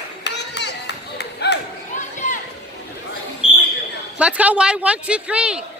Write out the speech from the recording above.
Let's go, White. 1, 2, 3.